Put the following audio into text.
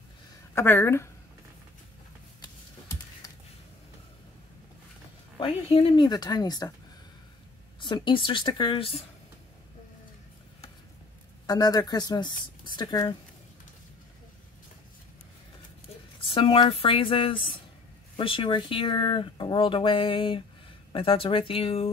A bird. Why are you handing me the tiny stuff? Some Easter stickers. Another Christmas sticker. Some more phrases. Wish you were here, a world away, my thoughts are with you.